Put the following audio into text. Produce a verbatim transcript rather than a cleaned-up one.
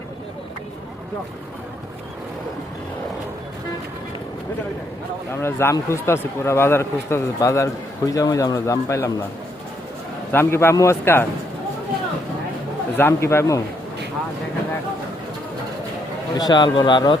আমরা জাম খুঁজতেছি, পুরো বাজার খুঁজতেছি, বাজার খুঁজা মুজা আমরা জাম পাইলাম না। জাম কি পামু আজকাল? জাম কি পাইমু? বিশাল বড় আড়ত।